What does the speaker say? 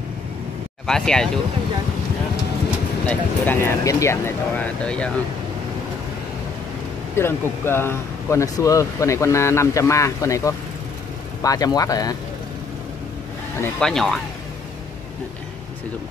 Vá xe rồi chú. Đây, chú đang biến điện này cho tới tôi đang cục con là Shure, con này con 500A, con này có 300W rồi. Con này quá nhỏ. Sử dụng.